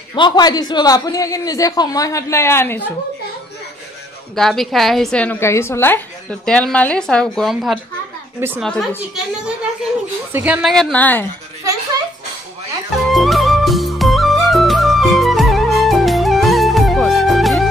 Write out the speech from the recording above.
মই খুৱাই দিছোঁ ৰ'বা, আপুনি সেইখিনি নিজে খাওক, মই সিহঁতলৈ এয়া আনিছোঁ। গা বিষাই আহিছে হেনো গাড়ী চলাই, তো তেল মালিচ আৰু গৰম ভাত বিচনাতে দিছোঁ। চিকেন নাগেট নাই। ক'ত?